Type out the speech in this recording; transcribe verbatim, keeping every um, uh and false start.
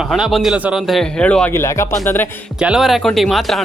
ಹಣ ಬಂದಿಲ್ಲ ಸರ್ ಅಂತ ಹೇ- ಹೇಳುವಾಗಿಲ್ಲ. ಯಾಕಪ್ಪ ಅಂತಂದರೆ ಕೆಲವರ ಅಕೌಂಟಿಗೆ ಮಾತ್ರ ಹಣ.